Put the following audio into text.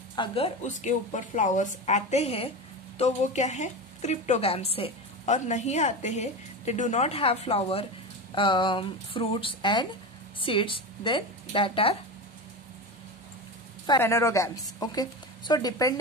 अगर उसके ऊपर फ्लावर्स आते हैं तो वो क्या है, क्रिप्टोगैम्स है, और नहीं आते हैं, they do not have flower, fruits and seeds, then that are phanerogams. Okay, so depending